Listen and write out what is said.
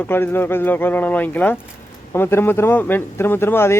Colour, இதில் ஒரு colour, இதில் ஒரு கலர் வேணாலும் வாங்கிக்கலாம். நம்ம திரும்ப திரும்ப திரும்ப திரும்ப அதே.